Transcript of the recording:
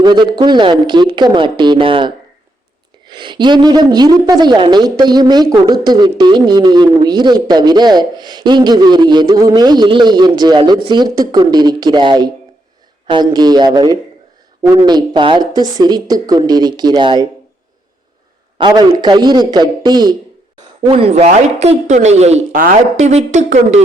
முடிவதற்குள் நான் கேட்க மாட்டேனா? என்னிடம் இருப்பதை அனைத்தையுமே கொடுத்து விட்டேன். இனி என் உயிரை தவிர இங்கு வேறு எதுவுமே இல்லை என்று அழுது தீர்த்து கொண்டிருக்கிறாய். அங்கே அவள் உன்னை பார்த்து சிரித்துக் கொண்டிருக்கிறாள். அவள் கயிறு கட்டி உன் வாழ்க்கை துணையை ஆட்டுவித்துக் கொண்டிருக்கிறாள்.